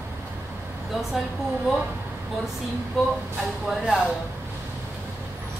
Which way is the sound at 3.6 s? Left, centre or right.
Centre.